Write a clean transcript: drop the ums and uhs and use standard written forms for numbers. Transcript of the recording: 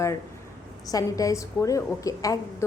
Sanitise করে ওকে একদম।